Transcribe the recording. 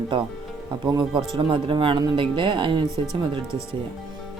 കേട്ടോ. അപ്പോൾ നിങ്ങൾക്ക് കുറച്ചുകൂടെ മധുരം വേണമെന്നുണ്ടെങ്കിൽ അതിനനുസരിച്ച് മധുരം അഡ്ജസ്റ്റ് ചെയ്യാം.